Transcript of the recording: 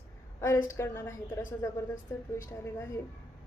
Arrest करणार आहे. तर असा जबरदस्त ट्विस्ट आलेला आहे.